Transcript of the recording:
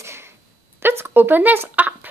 Let's open this up.